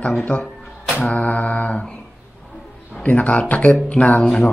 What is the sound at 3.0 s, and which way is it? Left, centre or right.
Speech, left.